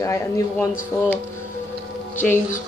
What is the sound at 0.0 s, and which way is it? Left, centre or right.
Speech, centre.